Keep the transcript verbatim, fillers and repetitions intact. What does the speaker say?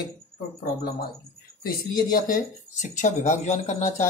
Problem आएगी। तो इसलिए यदि आप शिक्षा विभाग ज्वाइन करना चाह।